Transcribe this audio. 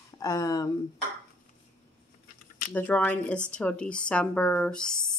The drawing is till December